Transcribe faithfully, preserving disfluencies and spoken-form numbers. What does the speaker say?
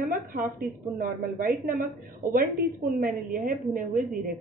नमक, half tea spoon normal white नमक और वन टीस्पून मैंने लिया है भुने हुए जीरे।